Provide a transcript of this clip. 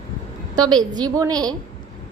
তবে জীবনে।